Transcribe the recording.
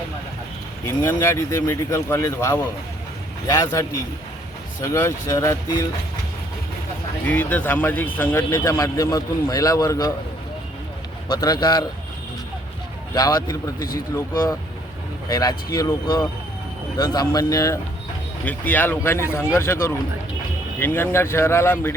हिंगणघाट इथे medical college व्हावं यासाठी सगळं शहरातील विविध सामाजिक संघटनेच्या माध्यमातून महिला वर्ग, पत्रकार, गावातील प्रतिष्ठित लोक, काही राजकीय लोक, जनसामान्य व्यक्ती या लोकांनी संघर्ष करून हिंगणघाट शहराला मेडिकल.